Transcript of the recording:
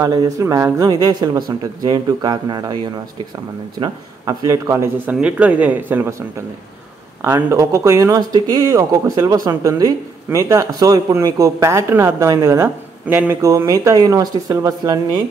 కాలేజెస్లో మ్యాక్సిమం ఇదే సిలబస్ ఉంటుంది. జేఎన్టీయూ కాకినాడ యూనివర్సిటీకి సంబంధించిన అఫిలియేట్ కాలేజెస్ అన్నింటిలో ఇదే సిలబస్ ఉంటుంది. అండ్ ఒక్కొక్క యూనివర్సిటీకి ఒక్కొక్క సిలబస్ ఉంటుంది మిగతా. సో ఇప్పుడు మీకు ప్యాటర్న్ అర్థమైంది కదా. నేను మీకు మిగతా యూనివర్సిటీ సిలబస్లన్నీ